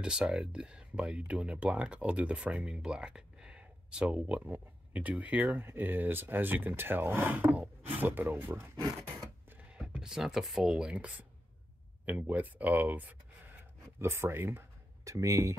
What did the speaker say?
Decided by doing it black, I'll do the framing black. So what you do here is, as you can tell, I'll flip it over. It's not the full length and width of the frame. To me,